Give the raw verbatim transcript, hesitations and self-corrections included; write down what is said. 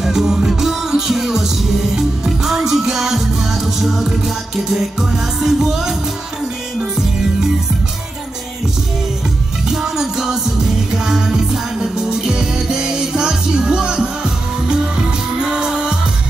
꿈을 꿈 키웠지. 언젠가는 나도 저걸 갖게 될 거야. Say what? 리무진에서 내가 내리지. 변한 것은 내가 아닌 삶의 무게. 데이터치 what?